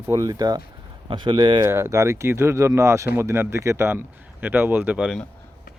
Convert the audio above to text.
পল্লীটা আসলে গাড়ি কিসের জন্য আসে মদিনার দিকে টান, এটাও বলতে পারি না।